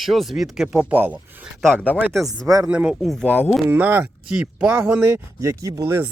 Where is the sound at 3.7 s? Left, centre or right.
Right.